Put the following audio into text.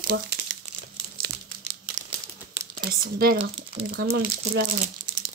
Quoi. Elles sont belles, hein. Vraiment une couleur.